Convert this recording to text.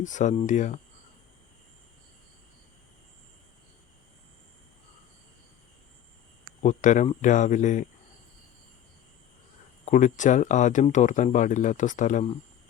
സന്ധ്യ. ഉത്തരം രാവിലെ. കുളിച്ചാൽ ആദ്യം തോർത്താൻ പാടില്ലാത്ത സ്ഥലം?